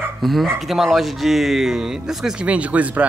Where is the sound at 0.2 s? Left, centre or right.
Centre.